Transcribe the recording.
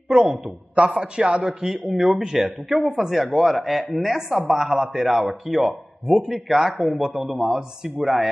Pronto, tá fatiado aqui o meu objeto. O que eu vou fazer agora é, nessa barra lateral aqui, ó, vou clicar com o botão do mouse, segurar